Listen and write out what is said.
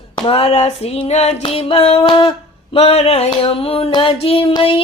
મારા શ્રીનાથજી બાવા, મારા યમુનાજી.